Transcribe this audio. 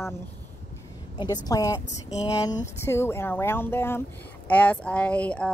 And just plant into and around them as I